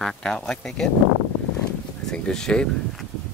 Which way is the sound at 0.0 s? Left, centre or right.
Centre.